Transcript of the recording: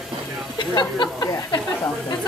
Yeah, something.